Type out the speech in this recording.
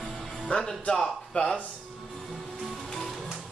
And a dark buzz.